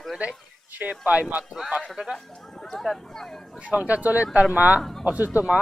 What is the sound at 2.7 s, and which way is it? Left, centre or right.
Speech, centre.